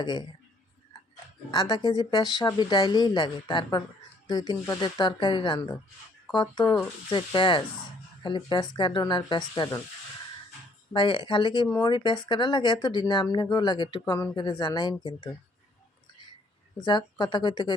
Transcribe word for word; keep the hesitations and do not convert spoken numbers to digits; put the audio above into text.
লাগে। আধা কেজি পেঁয়াজ সবই ডাইলেই লাগে। তারপর দুই তিন পদের তরকারি রান্ধো, কত যে পেঁয়াজ, খালি পেঁয়াজ কাটুন আর পেঁয়াজ কাটুন। ভাই খালি কি মরি পেঁয়াজ কাটা লাগে এত দিনে? আপনাকেও লাগে, একটু কমেন্ট করে জানাইন কিন্তু। যাক, কথা কইতে কইতে।